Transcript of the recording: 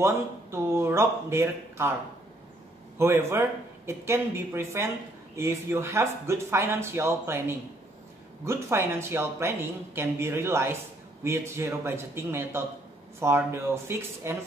Want to rob their car. However, it can be prevented if you have good financial planning. Good financial planning can be realized with zero budgeting method for the fixed and